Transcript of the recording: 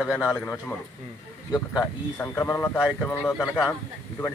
24 నిమిషములు. ఈ యొక్క ఈ సంక్రమణ కార్యక్రమంలో కనుక ఇటువంటి.